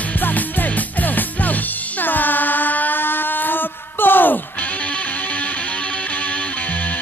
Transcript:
Bat, sei, ero, lau, Mambo!